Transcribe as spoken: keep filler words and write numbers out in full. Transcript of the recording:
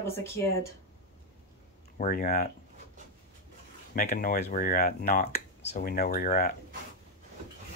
Was a kid. Where are you at? Make a noise where you're at. Knock so we know where you're at.